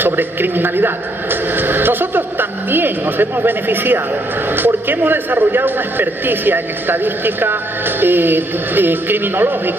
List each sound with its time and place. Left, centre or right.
0.2 s a man's voice: right